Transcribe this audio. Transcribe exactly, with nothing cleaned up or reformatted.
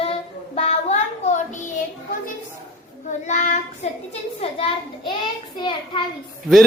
बावन्न कोटी एकोणतीस लाख सत्तेचाळीस हजार एकशे अठ्ठावीस. व्हेरी.